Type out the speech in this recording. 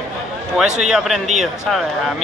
Pues eso yo he aprendido, ¿sabes? A mí.